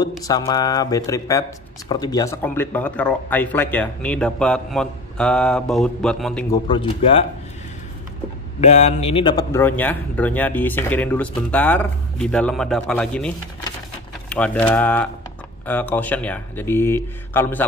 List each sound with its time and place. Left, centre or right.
0.2 s speech: centre
6.5 s speech: centre
8.5 s speech: left; by 13.3 s centre
14.3 s speech: centre